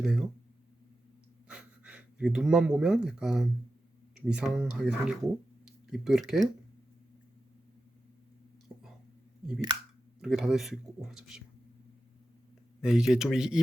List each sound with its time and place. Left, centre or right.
0.0 s speech: centre
1.5 s speech: centre
8.7 s a sound: centre
9.4 s speech: centre
12.8 s speech: centre